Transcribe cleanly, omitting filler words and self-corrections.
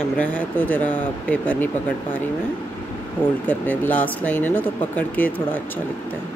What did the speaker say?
Camera है तो ज़रा पेपर नहीं पकड़ पा रही मैं, होल्ड करने, लास्ट लाइन है ना तो पकड़ के थोड़ा अच्छा लगता है।